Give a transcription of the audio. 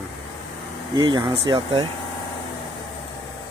ये यहाँ से आता है।